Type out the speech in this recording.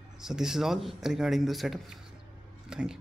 So this is all regarding the setup. Thank you.